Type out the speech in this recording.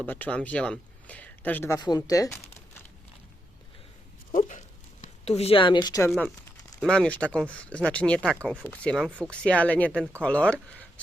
Zobaczyłam, wzięłam. Też 2 funty. Hup. Tu wzięłam jeszcze, mam już taką, znaczy nie taką fuksję, mam fuksję, ale nie ten kolor.